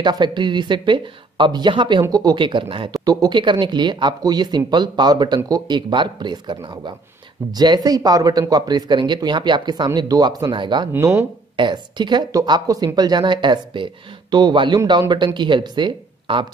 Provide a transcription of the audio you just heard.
Data factory reset पे। अब यहाँ पे हमको ओके करना है। तो ओके करने के लिए आपको ये simple power button को एक बार प्रेस करना होगा। जैसे ही पावर बटन को आप प्रेस करेंगे तो यहाँ पे आपके सामने दो ऑप्शन आएगा, नो एस, ठीक है। तो आपको सिंपल जाना है एस पे। तो volume down button की हेल्प से आप